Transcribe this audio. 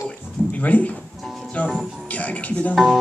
You ready? No, keep it down.